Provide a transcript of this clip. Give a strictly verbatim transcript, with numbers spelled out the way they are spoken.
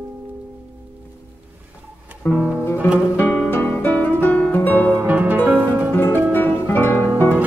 (no speech)